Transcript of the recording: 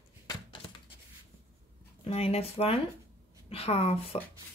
Minus 1 half.